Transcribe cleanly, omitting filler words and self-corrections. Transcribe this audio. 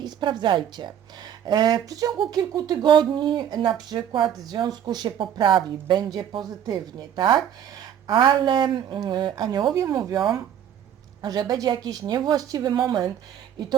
I sprawdzajcie. W przeciągu kilku tygodni na przykład w związku się poprawi, będzie pozytywnie, tak? Ale aniołowie mówią, że będzie jakiś niewłaściwy moment i to